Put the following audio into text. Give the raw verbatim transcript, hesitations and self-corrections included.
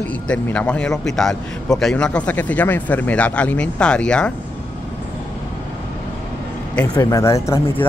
Y terminamos en el hospital, porque hay una cosa que se llama enfermedad alimentaria, enfermedades transmitidas.